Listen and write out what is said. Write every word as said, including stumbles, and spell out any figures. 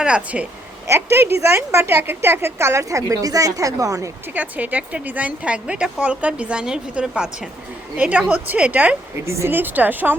আছে একটাই design, but এক একটা এক এক কালার থাকবে, ডিজাইন থাকবে অনেক, ঠিক আছে? এটা একটা ডিজাইন থাকবে, এটা কলকার ডিজাইনের ভিতরে পাচ্ছেন। এটা হচ্ছে এটার স্লিভসটা।